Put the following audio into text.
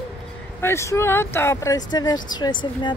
Այ շատ ապրես, դե վերցրու ես էլ մի հատ։